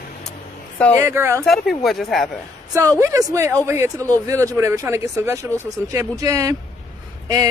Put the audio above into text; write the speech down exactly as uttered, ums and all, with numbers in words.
So, Yeah, girl. Tell the people what just happened. So we just went over here to the little village or whatever, trying to get some vegetables for some thiéboudienne. And